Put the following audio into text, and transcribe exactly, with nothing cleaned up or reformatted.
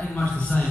Much the same.